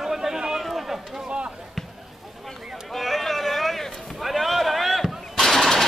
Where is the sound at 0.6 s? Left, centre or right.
Centre.